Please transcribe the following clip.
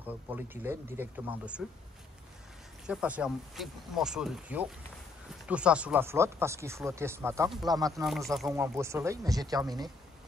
Polyéthylène directement dessus. J'ai passé un petit morceau de tuyau. Tout ça sous la flotte parce qu'il flottait ce matin. Là maintenant nous avons un beau soleil, mais j'ai terminé.